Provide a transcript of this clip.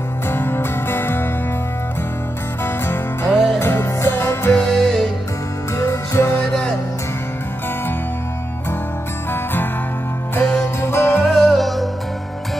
I hope someday you'll join us, and the world.